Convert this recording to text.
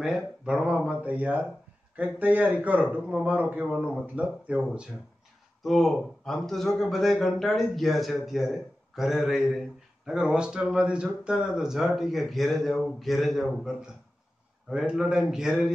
ભણવામાં તૈયાર કંઈક તૈયારી કરો. ટૂંકમાં મારો કહેવાનો મતલબ એવો છે. તો આમ તો જો કે બધા કંટાળી જ ગયા છે અત્યારે ઘરે રહી રહી, નકર હોસ્ટેલમાંથી છૂટતા ને તો ઝટ કે ઘેરે જવું ઘેરે જવું કરતા. હવે એટલો ટાઈમ ઘેરે.